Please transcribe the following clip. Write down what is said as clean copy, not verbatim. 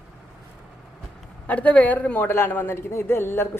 അടുത്ത വേറൊരു മോഡലാണ് വന്നിരിക്കുന്നത്. ഇത് എല്ലാവർക്കും.